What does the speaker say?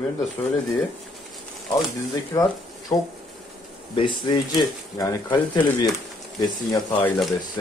De söylediği, abi bizdekiler çok besleyici, yani kaliteli bir besin yatağıyla besleniyor.